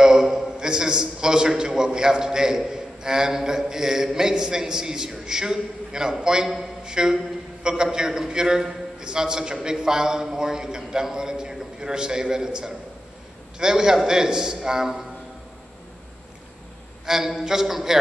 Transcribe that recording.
This is closer to what we have today, and it makes things easier. Shoot, point, shoot, hook up to your computer. It's not such a big file anymore. You can download it to your computer, save it, etc. Today we have this, and just compare.